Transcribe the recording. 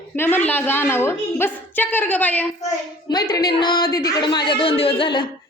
मी म्हणलं आज आणावं. बस चक्कर ग बाया. मैत्रिणींना दीदीकडे माझ्या 2 दिवस झालं.